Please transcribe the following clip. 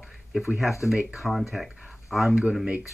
If we have to make contact, I'm going to make